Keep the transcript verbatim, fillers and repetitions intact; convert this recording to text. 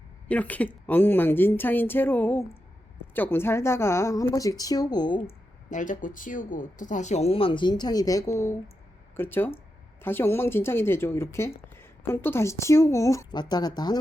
이렇게 엉망진창인 채로 조금 살다가 한 번씩 치우고 날 잡고 치우고 또 다시 엉망진창이 되고, 그렇죠? 다시 엉망진창이 되죠. 이렇게. 그럼 또 다시 치우고 왔다 갔다 하는.